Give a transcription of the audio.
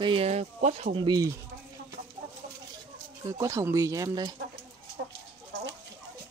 Cây quất hồng bì. Cây quất hồng bì nhà em đây.